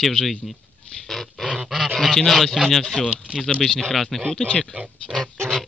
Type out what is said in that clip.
В жизни. Начиналось у меня все из обычных красных уточек.